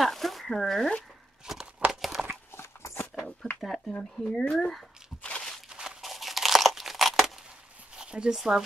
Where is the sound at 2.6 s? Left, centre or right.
Left.